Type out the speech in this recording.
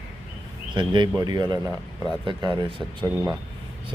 સંજય બોડીવાલાના પ્રાતકાળે સત્સંગમાં.